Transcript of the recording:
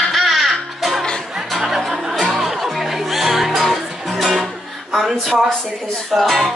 I'm toxic as fuck.